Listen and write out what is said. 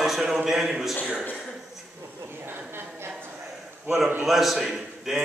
They said, oh, Danny was here. What a blessing.